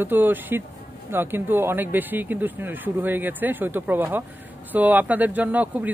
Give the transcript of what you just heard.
যেহেতু শীত কিন্তু অনেক বেশি কিন্তু শুরু হয়ে গেছে, শৈত্যপ্রবাহ। সো আপনাদের জন্য খুব।